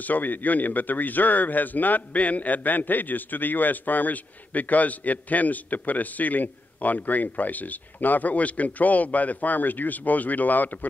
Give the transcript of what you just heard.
Soviet Union, but the reserve has not been advantageous to the U.S. farmers because it tends to put a ceiling on grain prices. Now, if it was controlled by the farmers, do you suppose we'd allow it to put